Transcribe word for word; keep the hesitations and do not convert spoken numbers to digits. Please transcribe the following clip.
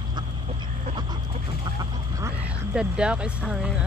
The duck is hanging.